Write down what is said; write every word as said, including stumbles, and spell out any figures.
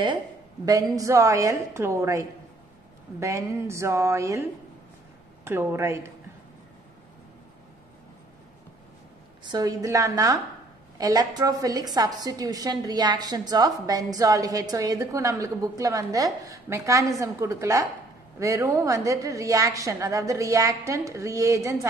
Benzoyl chloride, benzoyl chloride. So இதெல்லாம் தான் electrophilic substitution reactions of benzaldehyde. So எதுக்கும் நம்மளுக்கு புக்கில் வந்து மெக்கானிசம் கொடுக்கல, வெறும் வந்துட்டு ரியாக்ஷன், அதாவது ரியாக்டன்ட், ரியேஜன்ஸ்.